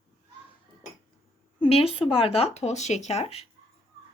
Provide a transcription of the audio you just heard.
1 su bardağı toz şeker.